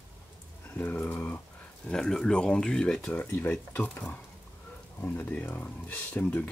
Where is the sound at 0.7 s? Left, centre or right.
Left.